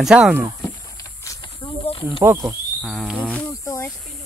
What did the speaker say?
¿Cansado o no? Un poco. Un poco. Ah. Hicimos todo eso.